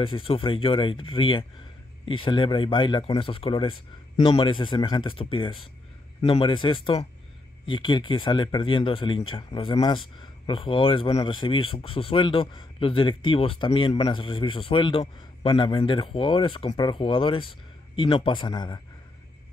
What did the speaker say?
Y sufre y llora y ríe y celebra y baila con estos colores, no merece semejante estupidez. No merece esto, y aquí el que sale perdiendo es el hincha. Los demás, los jugadores van a recibir su sueldo, los directivos también van a recibir su sueldo, van a vender jugadores, comprar jugadores y no pasa nada.